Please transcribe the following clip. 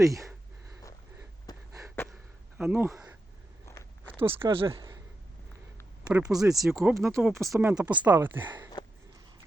А ну, хто скаже препозицію, кого б на того постамента поставити?